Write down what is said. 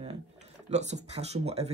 Lots of passion, whatever.